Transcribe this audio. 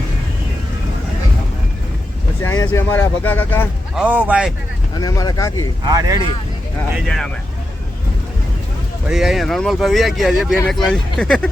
પછી અહીંયા છે અમારા ભગા કાકા. ઓ ભાઈ. અને અમારા કાકી. હા, રેડી. હા. બે જણા અમે. પછી અહીંયા નોર્મલ ભાઈ વ્યા ગયા છે, બેન એકલા છે.